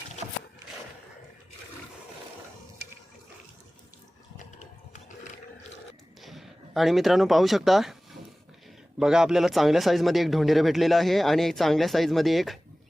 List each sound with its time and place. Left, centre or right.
6.2 s speech: centre
9.0 s speech: centre